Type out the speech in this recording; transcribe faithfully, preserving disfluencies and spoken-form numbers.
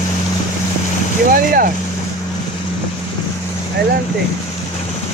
Aquí van, mira. Adelante.